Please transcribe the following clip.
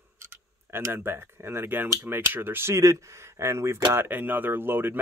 And then back. And then again, we can make sure they're seated, and we've got another loaded